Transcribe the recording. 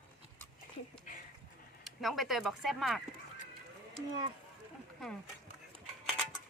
น้องใบเตยบอกแซ่บมาก เนี่ย อืม